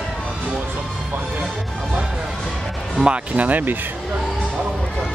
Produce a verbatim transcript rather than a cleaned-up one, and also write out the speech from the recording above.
Máquina, né, bicho?